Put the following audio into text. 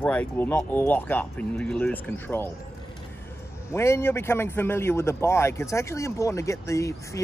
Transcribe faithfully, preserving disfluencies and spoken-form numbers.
Brake will not lock up and you lose control. When you're becoming familiar with the bike, it's actually important to get the feel.